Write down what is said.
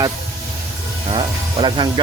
Ha? Walang hanggan.